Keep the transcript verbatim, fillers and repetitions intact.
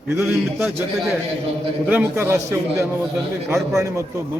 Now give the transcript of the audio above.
ಇದು ನಿಮಿತ್ತ ಜೊತೆಗೆ ಕುದುರೆಮುಖ ರಾಷ್ಟ್ರೀಯ ಉದ್ಯಾನವನದಲ್ಲಿ ಕಾಡು ಪ್ರಾಣಿ ಮತ್ತು.